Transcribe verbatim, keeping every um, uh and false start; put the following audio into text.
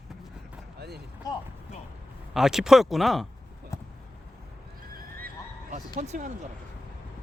아니. 아, 키퍼였구나. 아, 저 펀칭하는 줄 알았다.